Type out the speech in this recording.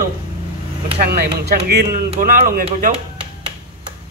Bình xăng này bình xăng zin của nó luôn nha cô chú.